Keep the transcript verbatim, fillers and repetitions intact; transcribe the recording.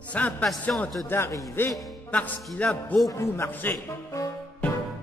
S'impatiente d'arriver parce qu'il a beaucoup marché.